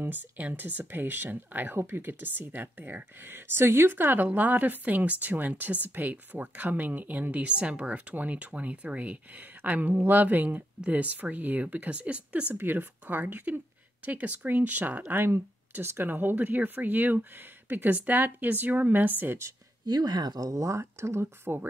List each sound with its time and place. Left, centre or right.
0.4 s a woman's voice: right
7.5 s a woman's voice: right
12.5 s a woman's voice: right
15.7 s a woman's voice: right
20.6 s speech: right